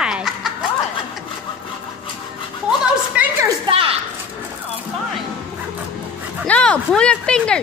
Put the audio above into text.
What? Pull those fingers back. No, I'm fine. No, pull your fingers.